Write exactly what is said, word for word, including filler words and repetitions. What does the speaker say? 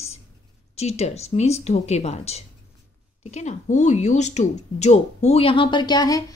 Cheaters means धोखेबाज, ठीक है ना। Who use to, जो, हु यहाँ पर क्या है?